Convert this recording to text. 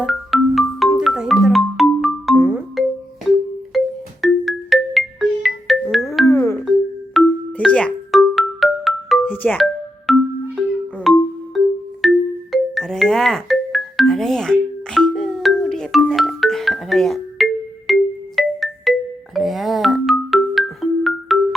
힘들다 힘들어. 응? 응. 돼지야. 돼지야. 응. 아라야. 아라야. 아이고 우리 예쁜 아라. 아라야. 아라야.